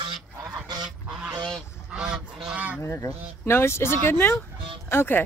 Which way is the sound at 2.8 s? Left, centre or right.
Left.